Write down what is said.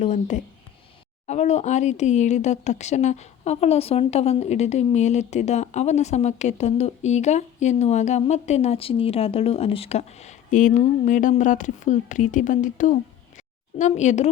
ಹೇಳುವಂತೆ. ಅವಳು ಆ ರೀತಿ ಹೇಳಿದ ತಕ್ಷಣ ಅವಳ ಸೊಂಟವನ್ನು ಹಿಡಿದು ಮೇಲೆತ್ತಿದ. ಅವನ ಸಮಕ್ಕೆ ತಂದು ಈಗ ಎನ್ನುವಾಗ ಮತ್ತೆ ನಾಚಿ ನೀರಾದಳು ಅನುಷ್ಕಾ. ಏನು ಮೇಡಂ, ರಾತ್ರಿ ಫುಲ್ ಪ್ರೀತಿ ಬಂದಿತ್ತು. ನಮ್ಮ ಎದುರು.